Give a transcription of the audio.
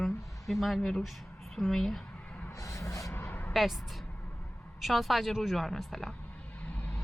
Rimel ve ruj sürmeyi. Best. Şu an sadece ruj var mesela.